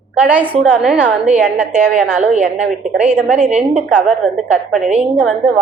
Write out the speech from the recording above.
கடாய் சூடானே நான் வந்து எண்ணெய் தேவையான அளவு எண்ணெய் விட்டுக்கிறேன். இதை மாதிரி 2 கவர் வந்து கட் பண்ணிடுவேன். இங்கே வந்து.